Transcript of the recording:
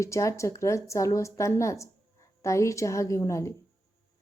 विचारचक्र चालू असतानाच ताई चहा घेऊन आली.